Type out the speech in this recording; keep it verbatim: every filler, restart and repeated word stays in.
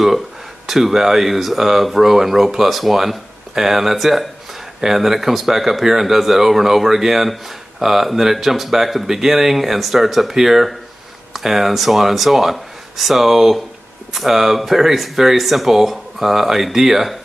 Two values of row and row plus one, and that's it. And then it comes back up here and does that over and over again. Uh, and then it jumps back to the beginning and starts up here, and so on and so on. So uh, very, very simple uh, idea.